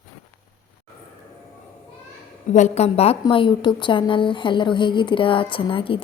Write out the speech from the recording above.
Welcome back my YouTube channel. ಎಲ್ಲರೂ ಹೇಗಿದ್ದೀರಾ? ಚೆನ್ನಾಗಿದ್ದೀರಾ?